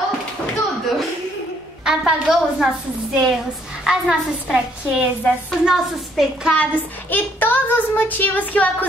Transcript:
Tudo. Apagou os nossos erros, as nossas fraquezas, os nossos pecados e todos os motivos que o